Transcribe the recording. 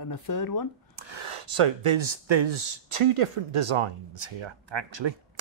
And a third one? So there's two different designs here, actually.